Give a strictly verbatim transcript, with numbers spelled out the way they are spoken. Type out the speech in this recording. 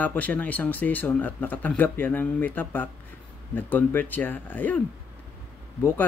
Tapos siya ng isang season at nakatanggap yan ng Metapack, nag-convert siya, ayun. Bukas.